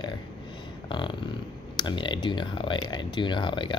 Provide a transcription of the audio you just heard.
I mean, I do know how I got.